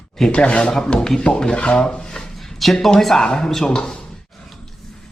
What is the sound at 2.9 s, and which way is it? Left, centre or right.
Speech, centre.